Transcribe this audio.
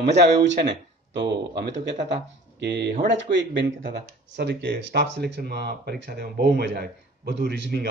મજા આવે એવું છે ને? તો અમે તો કહેતા હતા કે હમણાં જ કોઈ એક બેન કહેતા હતા, સર, કે સ્ટાફ સિલેક્શનમાં પરીક્ષા દેવામાં બહુ મજા આવે, બધું રિઝનિંગ.